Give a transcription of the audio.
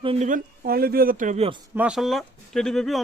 আপনি নেবেন অনলি 2000 টাকা ভিউয়ার্স। মাশাল্লাহ, টেডি বেবি।